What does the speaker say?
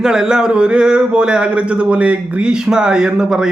നിങ്ങൾ എല്ലാവരും ഒരേപോലെ ആഗ്രഹിച്ചതുപോലെ ഗ്രീഷ്മ എന്ന് പറയുന്ന